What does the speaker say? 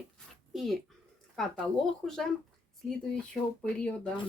І каталог уже слідуючого періоду.